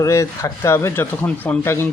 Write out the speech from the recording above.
থাকতে হবে যতক্ষণ ফোনটা কিন্তু।